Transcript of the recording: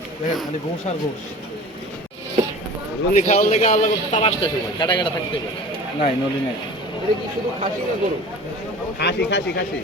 দেখেন খালি গোশ আর গোশ। নলি খাওয়ার লেগে আল্লাহ 5টার সময় কাটা কাটা থাকতে হবে। নাই, নলি নাই। এটা কি শুধু খাসি না গরু? খাসি খাসি খাসি।